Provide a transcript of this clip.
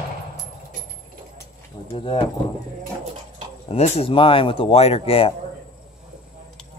I did that one. And this is mine with the wider gap.